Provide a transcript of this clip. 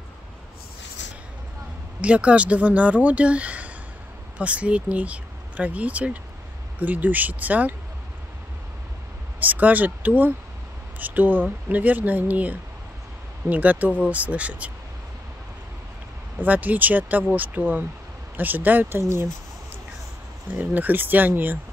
Для каждого народа последний правитель, грядущий царь, скажет то, что, наверное, они не готовы услышать. В отличие от того, что ожидают они, наверное, христиане.